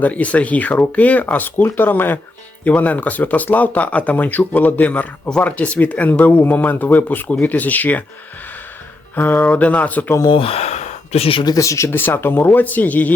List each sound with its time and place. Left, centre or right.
0.0 s speech: centre
9.1 s speech: left
11.3 s speech: left
11.5 s speech: left
11.9 s speech: left